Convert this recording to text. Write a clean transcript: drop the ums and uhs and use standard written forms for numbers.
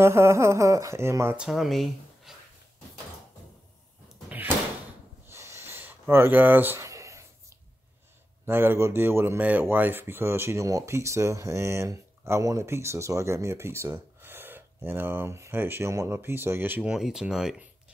In my tummy. All right, guys. Now I got to go deal with a mad wife because she didn't want pizza and I wanted pizza, so I got me a pizza. And hey, she don't want no pizza. I guess she won't eat tonight.